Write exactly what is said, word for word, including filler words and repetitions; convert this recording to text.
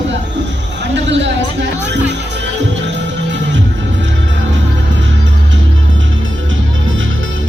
Wonderful గా వేస్తున్నారు.